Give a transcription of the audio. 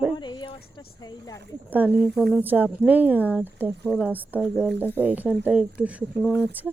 তা নিয়ে কোনো চাপ নেই। আর দেখো রাস্তায় জল, দেখো এইখানটায় একটু শুকনো আছে।